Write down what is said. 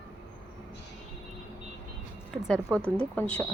ఇక్కడ సరిపోతుంది కొంచెం.